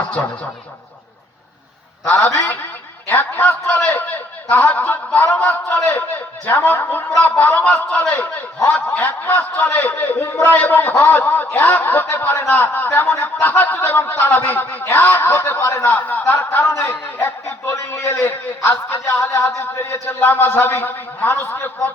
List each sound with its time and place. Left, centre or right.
2.0 s a man's voice: left
3.1 s a sound: left
3.8 s a man's voice: left